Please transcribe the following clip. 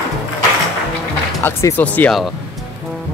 Aksi sosial.